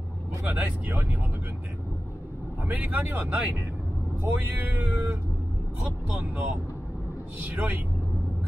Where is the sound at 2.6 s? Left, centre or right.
Right.